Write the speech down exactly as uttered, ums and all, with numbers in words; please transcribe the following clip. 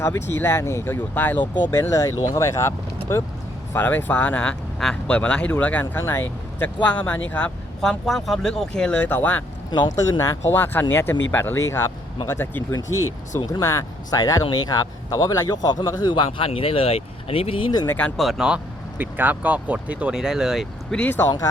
ครับวิธีแรกนี่ก็อยู่ใต้โลโก้เบนซ์เลยล้วงเข้าไปครับปึ๊บฝาไฟฟ้านะอ่ะเปิดมาแล้วให้ดูแล้วกันข้างในจะกว้างประมาณนี้ครับ ความกว้างความลึกโอเคเลย แต่ว่าน้องตื้นนะ เพราะว่าคันนี้จะมีแบตเตอรี่ครับ มันก็จะกินพื้นที่สูงขึ้นมาใส่ได้ตรงนี้ครับ แต่ว่าเวลายกของขึ้นมาก็คือวางพาดอย่างนี้ได้เลย อันนี้วิธีที่หนึ่งในการเปิดเนาะปิดครับก็กดที่ตัวนี้ได้เลย วิธีที่สองครับ